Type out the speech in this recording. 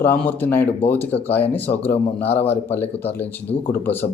రామ్మూర్తి నాయుడు భౌతిక కాయాన్ని స్వగ్రామం నారావారిపల్లెకు తరలించేందుకు కుటుంబ సభ్యులు.